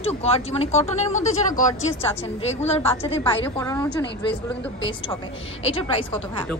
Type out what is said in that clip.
একটু গর্জি, মানে কটনের মধ্যে যারা গর্জিয়াস চাচ্ছেন রেগুলার বাচ্চাদের বাইরে পরানোর জন্য এই ড্রেসগুলো কিন্তু বেস্ট হবে। এটার প্রাইস কত ভাই? এটাও।